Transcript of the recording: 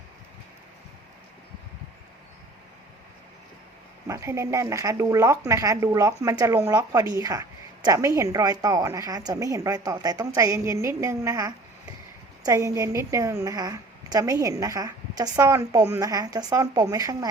มัดให้แน่นๆนะคะ ดูล็อกนะคะ ดูล็อกมันจะลงล็อกพอดีค่ะ จะไม่เห็นรอยต่อนะคะ จะไม่เห็นรอยต่อแต่ต้องใจเย็นๆนิดนึงนะคะ ใจเย็นๆนิดนึงนะคะ จะไม่เห็นนะคะ จะซ่อนปมนะคะ จะซ่อนปมไว้ข้างใน